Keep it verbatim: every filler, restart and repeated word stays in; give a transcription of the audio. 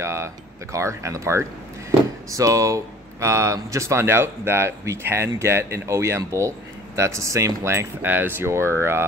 Uh, the car and the part. So um, just found out that we can get an O E M bolt that's the same length as your uh,